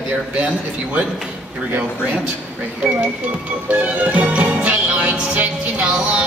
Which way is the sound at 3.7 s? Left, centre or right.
Right.